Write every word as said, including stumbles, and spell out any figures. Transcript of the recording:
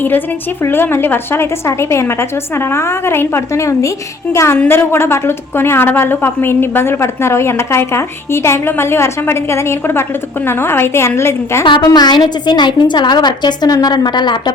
ఈ రోజు నుంచి ఫుల్గా మళ్ళీ వర్షాలు అయితే స్టార్ట్ అయిపోయాయి అనమాట. చూస్తున్నారు, అలాగా రైన్ పడుతూనే ఉంది. ఇంకా అందరూ కూడా బట్టలు ఉతుక్కొని ఆడవాళ్ళు పాపం ఎన్ని ఇబ్బందులు పడుతున్నారో ఎండకాయక. ఈ టైంలో మళ్ళీ వర్షం పడింది కదా, నేను కూడా బట్టలు ఉతుక్కున్నాను, అవైతే ఎండలేదు. ఇంకా పాపం మా ఆయన వచ్చేసి నైట్ నుంచి అలాగా వర్క్ చేస్తూనే ఉన్నారనమాట ల్యాప్టాప్.